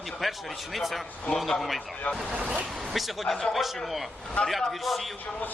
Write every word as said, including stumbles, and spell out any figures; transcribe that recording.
Перша річниця мовного Майдану. Ми сьогодні напишемо ряд віршів.